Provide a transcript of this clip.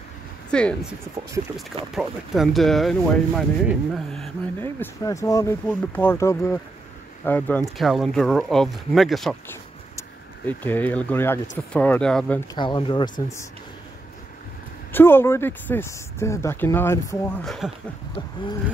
Since it's a futuristic art project. And anyway, my name is One. It will be part of the advent calendar of Megashock, aka Elgorriaga. It's the third advent calendar since two already exist back in '94.